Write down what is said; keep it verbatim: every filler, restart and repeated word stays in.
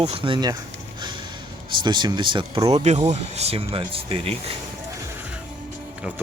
Заповнення, сто сімдесят пробігу, сімнадцятий рік.